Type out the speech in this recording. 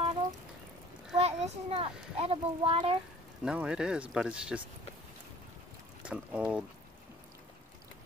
Bottle? What? This is not edible water? No, it is, but it's just, it's an old.